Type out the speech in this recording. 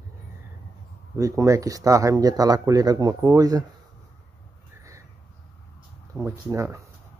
Ver como é que está. A Raimundinha tá lá colhendo alguma coisa. Estamos aqui na.